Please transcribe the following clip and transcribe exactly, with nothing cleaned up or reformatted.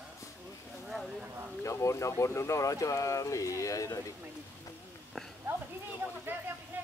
Nhóm bốn, nhóm bốn đứng đâu đó cho nghỉ đợi đi. Đâu phải đi đi đâu mà đeo đeo kính lên.